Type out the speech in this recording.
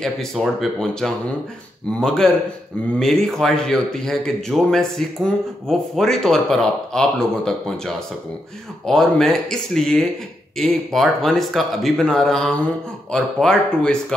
Episode पे पहुंचा हूं, मगर मेरी ख्वाहिश ये होती है कि जो मैं सीखूं वो फौरी तौर पर आप लोगों तक पहुंचा सकूं। और मैं इसलिए एक पार्ट 1 इसका अभी बना रहा हूं और पार्ट 2 इसका।